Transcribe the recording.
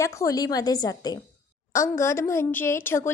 खोलीमध्ये जाते. अंगद म्हणजे छकुली.